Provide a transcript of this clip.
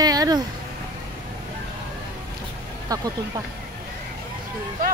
Aduh. Takut tumpah.